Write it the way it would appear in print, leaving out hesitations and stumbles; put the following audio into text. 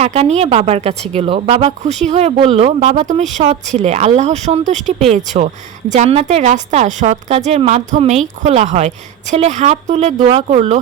টাকা নিয়ে বাবার কাছে গেল। বাবা খুশি হয়ে বলল, বাবা তুমি সৎ ছিলে, আল্লাহর সন্তুষ্টি পেয়েছো। জান্নাতের রাস্তা সৎ কাজের মাধ্যমেই খোলা হয়। ছেলে হাত তুলে দোয়া করলো।